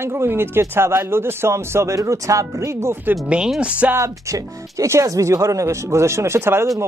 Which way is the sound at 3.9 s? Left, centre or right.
Right.